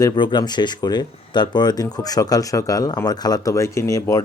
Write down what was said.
Programme শেষ করে তারপরের দিন খুব সকাল সকাল আমার খালাতো ভাইকে নিয়ে।